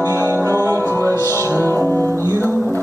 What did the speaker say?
Me no question you.